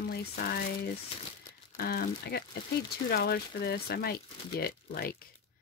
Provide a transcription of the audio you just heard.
Size. I paid $2 for this. I might get like